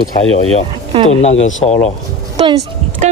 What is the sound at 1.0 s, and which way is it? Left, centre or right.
Speech, left.